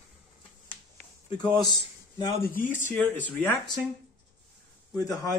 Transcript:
Because now the yeast here is reacting with the high.